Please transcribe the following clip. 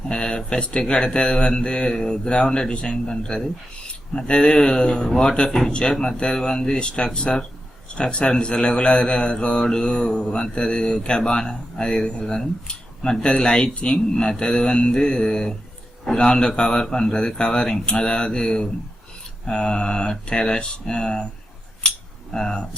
ஃபஸ்ட்டுக்கு அடுத்தது வந்து கிரவுண்டை டிசைன் பண்ணுறது, மற்றது வாட்டர் ஃபியூச்சர், மற்றது வந்து ஸ்ட்ரக்சர்னு சொல்லக்குள்ள அதில் ரோடு, மற்றது கெபானா, அது இதுகள் வந்து, மற்றது லைட்டிங், மற்றது வந்து கிரவுண்டை கவர் பண்ணுறது, கவரிங், அதாவது டெரஸ்.